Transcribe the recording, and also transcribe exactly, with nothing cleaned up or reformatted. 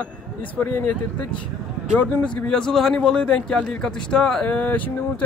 İspariye niyet ettik. Gördüğünüz gibi yazılı hani balığı denk geldi ilk atışta. Ee, şimdi bunu